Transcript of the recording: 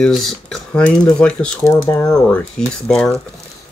Is kind of like a Skor bar or a Heath bar.